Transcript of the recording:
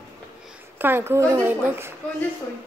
Kind of cool the way it looks. Going this way.